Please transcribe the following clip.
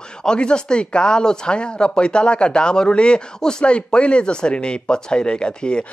अघि जस्तै कालो छाया र पैतालाका डामहरूले उसलाई पहिले जसरी नै पछ्याइरहेका थिए।